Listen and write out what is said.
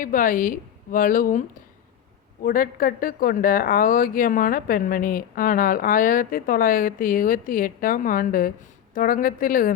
லட்சுமிபாயி வலுவும் உடற்கட்டு கொண்ட ஆரோக்கியமான பெண்மணி. ஆனால் 1928ஆம் ஆண்டு தொடக்கத்திலிருந்து.